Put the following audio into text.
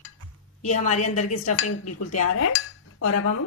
ये हमारी अंदर की स्टफिंग बिल्कुल तैयार है और अब हम